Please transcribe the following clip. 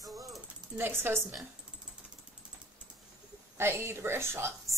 Next customer. I eat at restaurants.